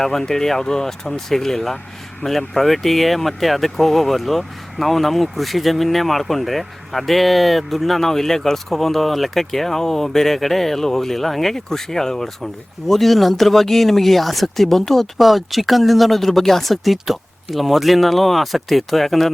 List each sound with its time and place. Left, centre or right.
0.0 s speech: centre